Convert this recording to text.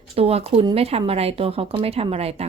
ตัวคุณไม่ทำอะไรตัวเขาก็ไม่ทำอะไรต่าง